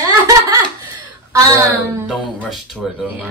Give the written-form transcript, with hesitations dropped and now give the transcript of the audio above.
Don't rush to it though, man.